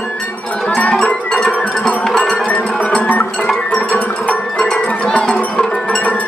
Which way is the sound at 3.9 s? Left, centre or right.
Left.